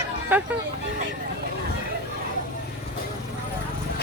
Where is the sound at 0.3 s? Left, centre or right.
Centre.